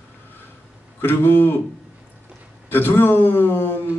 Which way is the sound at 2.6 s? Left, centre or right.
Left.